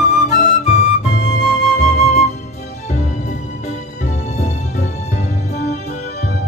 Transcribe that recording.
(no speech)